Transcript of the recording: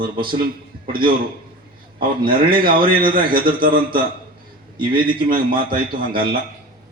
ಬಸವಲಿಂಗ ಪಡೆದೇವರು ಅವ್ರ ನೆರಳಿಗೆ ಅವ್ರೇನದ ಹೆದರ್ತಾರಂತ ಈ ವೇದಿಕೆ ಮ್ಯಾಗ ಮಾತಾಯ್ತು. ಹಂಗಲ್ಲ.